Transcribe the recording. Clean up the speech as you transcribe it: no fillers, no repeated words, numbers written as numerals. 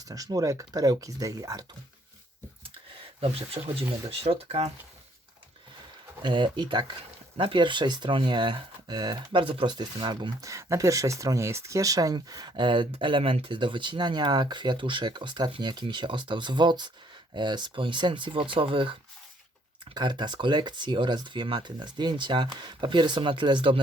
Ten sznurek, perełki z Daily Artu. Dobrze, przechodzimy do środka. I tak, na pierwszej stronie, bardzo prosty jest ten album. Na pierwszej stronie jest kieszeń, elementy do wycinania, kwiatuszek ostatni, jaki mi się ostał z WOC, z poinsencji wocowych, karta z kolekcji oraz dwie maty na zdjęcia. Papiery są na tyle zdobne,